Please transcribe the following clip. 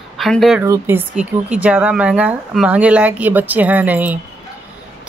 100 rupees की, क्योंकि ज़्यादा महंगे लायक ये बच्चे हैं नहीं।